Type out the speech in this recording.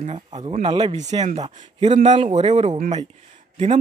அதுவும் நல்ல விஷயந்தான். இருந்தாலும் ஒரே ஒரு உண்மை, தினம்.